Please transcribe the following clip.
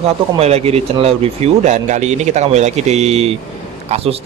Wabarakatuh. Kembali lagi di channel Review, dan kali ini kita kembali lagi di kasus.